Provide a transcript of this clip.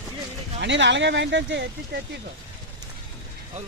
అనిల్ అలాగే మెయింటైన్ చేయి, ఎత్తి ఎత్తికు.